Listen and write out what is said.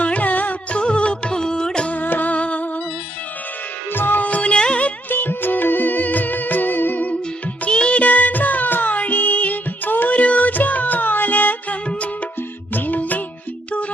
ഓണപ്പൂക്കൂട. മൗനത്തിൻ ഇടനാഴിയിൽ ഒരു ജാലകം മെല്ലെ.